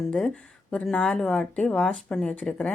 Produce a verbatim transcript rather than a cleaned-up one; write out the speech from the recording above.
வந்து ஒரு நாலு வாட்டி வாஷ் பண்ணி வச்சுருக்கிறேன்.